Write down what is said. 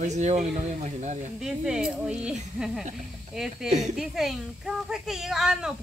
Hoy sí llevo a mi novia imaginaria. Dice, oye, dicen, ¿cómo fue que llegó? Ah, no.